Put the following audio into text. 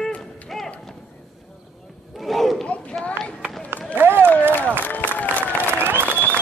Hell yeah!